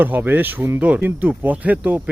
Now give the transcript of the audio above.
হবে সুন্দর, কিন্তু পথে তো।